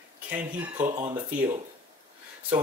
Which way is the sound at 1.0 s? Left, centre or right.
Centre.